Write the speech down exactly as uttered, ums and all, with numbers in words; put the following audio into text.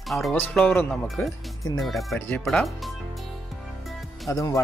ആ റോസ് ഫ്ലവറും നമുക്ക് ഇന്നിവിടെ പരിചയപ്പെടാം. അതും.